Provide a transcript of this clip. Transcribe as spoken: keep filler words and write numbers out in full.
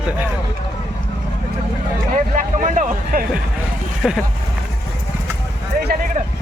Black commando.